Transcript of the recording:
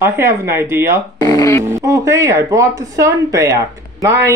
I have an idea. Oh hey, I brought the sun back. 9.